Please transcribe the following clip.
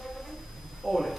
Ole.